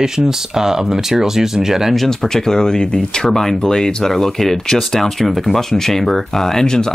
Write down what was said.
Of the materials used in jet engines, particularly the turbine blades that are located just downstream of the combustion chamber. Engines